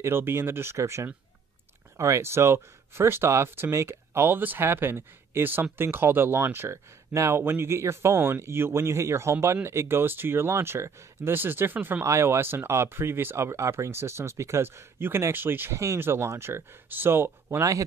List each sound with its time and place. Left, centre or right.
0.0 s speech: right
12.0 s speech: right
15.7 s speech: right